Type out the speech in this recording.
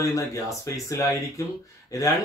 പറയുന്ന ഗ്യാസ് ഫേസിലായിരിക്കും.